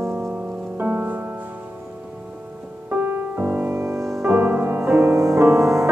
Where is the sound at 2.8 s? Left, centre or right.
Right.